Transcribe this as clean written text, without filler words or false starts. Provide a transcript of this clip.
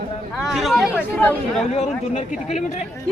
शिरवलीवरून जुन्नर किती किलोमीटर आहे?